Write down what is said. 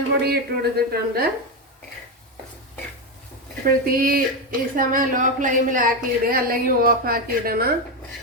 പൊടി ഇട്ട് കൊടുത്തിട്ടുണ്ട്. ഇപ്പോൾ തീ ഈ സമയം ലോ ഫ്ലെയിമിലാക്കിയിടുക, അല്ലെങ്കിൽ ഓഫാക്കിയിടണം.